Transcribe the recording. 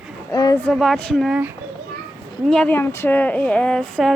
Zobaczmy. Nie wiem, czy